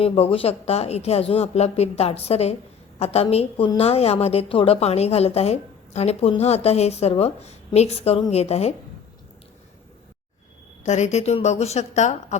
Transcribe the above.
तुम्ही बघू शकता, इथे अजून आपला पीठ दाटसर आहे. आता मी पुन्हा यामध्ये थोडं पाणी घालत आहे आणि पुन्हा आता हे सर्व मिक्स करून घेत आहे. तर इथे तुम्ही बघू शकता.